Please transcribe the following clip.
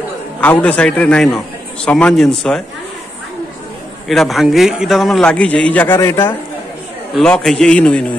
ଆଉ ଗୋଟେ ସାଇଡ୍ରେ ନାଇଁନ, ସମାନ ଜିନିଷ ଏ। ଏଇଟା ଭାଙ୍ଗି, ଏଇଟା ତମର ଲାଗିଛେ ଏଇ ଜାଗାରେ, ଏଇଟା ଲକ୍ ହେଇଛେ। ଇନୁ।